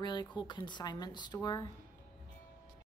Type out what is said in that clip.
Really cool consignment store.